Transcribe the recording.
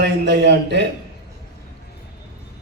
అయిందయ్యా అంటే.